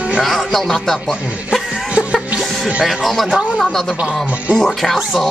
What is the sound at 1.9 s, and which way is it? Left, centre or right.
Music, right.